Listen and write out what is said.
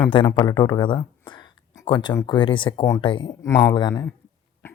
ఎంతైనా పల్లెటూరు కదా, కొంచెం క్వేరీస్ ఎక్కువ ఉంటాయి మామూలుగానే.